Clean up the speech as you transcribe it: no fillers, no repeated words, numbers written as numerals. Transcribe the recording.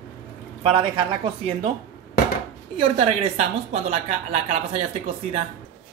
Para dejarla cociendo. Y ahorita regresamos cuando la calabaza ya esté cocida.